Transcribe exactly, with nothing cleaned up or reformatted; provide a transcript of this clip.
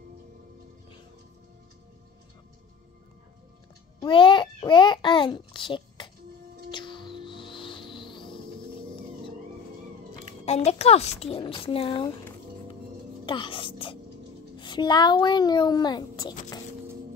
Rare, rare and chick. And the costumes now. Cast. Flower and romantic.